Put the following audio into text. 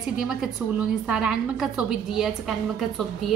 ديما كتسولوني ساره عند ما كتصوبي دياتك، عند ما كتصوب.